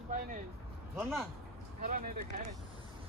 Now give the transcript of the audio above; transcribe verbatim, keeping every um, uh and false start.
পাই নাই। ধর না। খারাপ নেই, এটা খায় নাই।